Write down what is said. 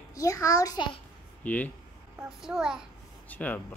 ये हॉर्स है। ये बफलो है। अच्छा।